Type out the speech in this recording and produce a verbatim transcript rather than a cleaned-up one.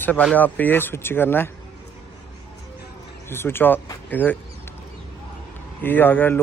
सबसे पहले आप ये स्विच करना है, स्विच इधर ये आ गया।